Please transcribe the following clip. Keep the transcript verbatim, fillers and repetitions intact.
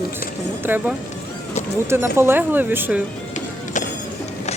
Тому треба бути наполегливішою.